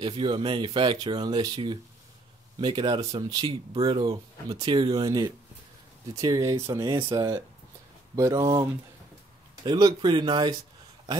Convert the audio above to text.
If you're a manufacturer, unless you make it out of some cheap brittle material and it deteriorates on the inside. But they look pretty nice. I